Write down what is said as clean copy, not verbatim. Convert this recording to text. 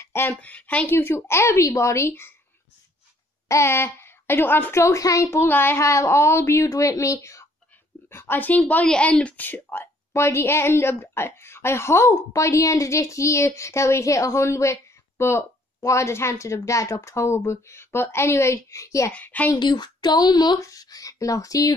Thank you to everybody. I'm so thankful that I have all of you with me. I think I hope by the end of this year that we hit 100, but what are the chances of that, October? But anyway, yeah, thank you so much, and I'll see you.